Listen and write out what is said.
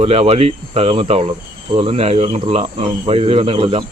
അതുപോലെ ആ വഴി തകർന്നിട്ടാണ് ഉള്ളത്. അതുപോലെ തന്നെ അങ്ങോട്ടുള്ള വൈദ്യുതി ബന്ധങ്ങളെല്ലാം.